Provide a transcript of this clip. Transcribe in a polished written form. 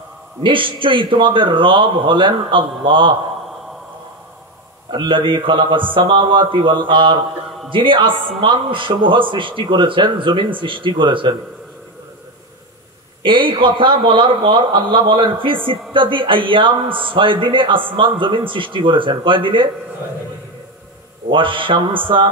নিশ্চয়ই তোমাদের রব হলেন আল্লাহ। আল্লাযী খালাকাস সামাওয়াতি ওয়াল আরদ, যিনি আসমান সমূহ সৃষ্টি করেছেন, জমিন সৃষ্টি করেছেন। এই কথা বলার পর আল্লাহ বলেন ফি সিত্তাতি আইয়াম, 6 দিনে আসমান জমিন সৃষ্টি করেছেন। কয় দিনে? ওয়াশ-শামসা।